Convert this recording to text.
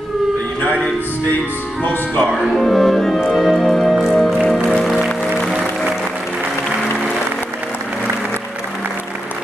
The United States Coast Guard.